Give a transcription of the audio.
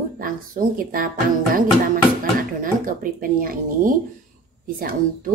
Langsung kita panggang, kita masukkan adonan ke prepare-nya ini. Bisa untuk